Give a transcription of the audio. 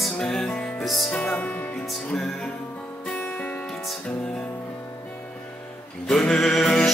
Gitme desem gitme, gitme. Dönüş.